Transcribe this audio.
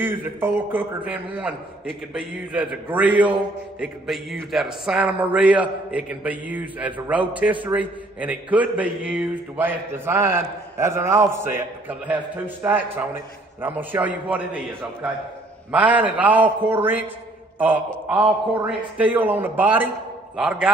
Use the four cookers in one. It could be used as a grill. It could be used at a Santa Maria. It can be used as a rotisserie, and it could be used the way it's designed as an offset because it has two stacks on it. And I'm gonna show you what it is, okay? Mine is all quarter inch steel on the body. A lot of guys.